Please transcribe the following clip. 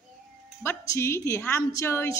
Bất trí thì ham chơi.